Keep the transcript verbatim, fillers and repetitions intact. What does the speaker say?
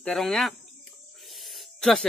Terongnya jos ya.